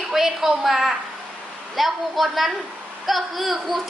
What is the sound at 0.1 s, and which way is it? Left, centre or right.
A woman's voice, centre.